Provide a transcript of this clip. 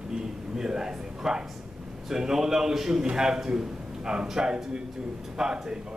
be realized in Christ. So no longer should we have to try to partake or